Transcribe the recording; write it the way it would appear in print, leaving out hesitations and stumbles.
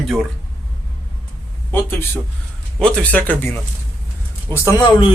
Вот и все. Вот и вся кабина. Устанавливаю.